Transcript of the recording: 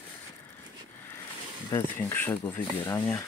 Bez większego wybierania.